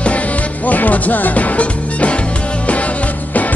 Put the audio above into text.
One more time.